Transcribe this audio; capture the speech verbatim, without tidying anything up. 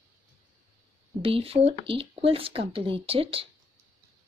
B four equals completed.